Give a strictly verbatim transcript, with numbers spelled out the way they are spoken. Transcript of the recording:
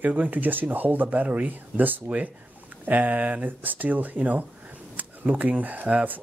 You're going to just you know hold the battery this way, and it's still you know looking uh,